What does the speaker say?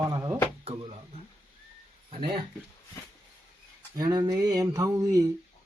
કબૂલ આવતા અને એને એમ થવું જોઈએ.